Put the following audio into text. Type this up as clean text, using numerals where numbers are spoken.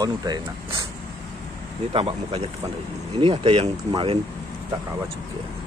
Udah enak. Ini tampak mukanya depan dari sini. Ini ada yang kemarin tak kawat juga.